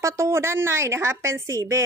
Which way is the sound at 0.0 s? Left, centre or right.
Right.